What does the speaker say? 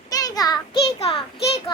Kika, Kika, Kika.